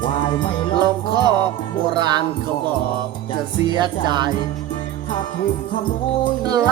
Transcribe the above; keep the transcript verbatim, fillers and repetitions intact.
ลงคอกโบราณเขาบอกจะเสียใจ ถ้าถูกขโมย